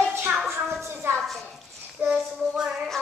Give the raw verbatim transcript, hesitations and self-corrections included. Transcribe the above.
Count how much is out there. There's more.